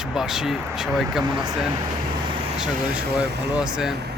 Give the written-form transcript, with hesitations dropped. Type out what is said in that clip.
বাসী সবাই কেমন আছেন? আশা করি সবাই ভালো আছেন।